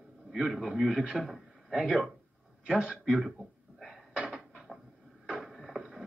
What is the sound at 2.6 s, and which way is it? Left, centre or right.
Speech, right.